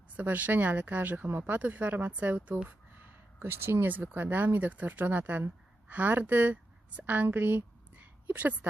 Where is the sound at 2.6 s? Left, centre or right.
Right.